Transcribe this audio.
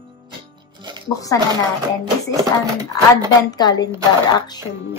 Buksan na natin. This is an advent calendar actually.